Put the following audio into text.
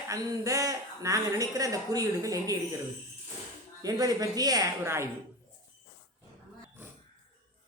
அந்த நாங்கள் நினைக்கிற அந்த குறியீடுகள் எங்கே இருக்கிறது என்பதை பற்றிய ஒரு ஆய்வு.